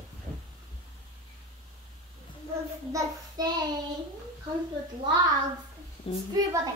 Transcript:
The thing comes with logs. Three, but.